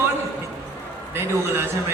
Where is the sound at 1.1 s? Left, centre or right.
Right.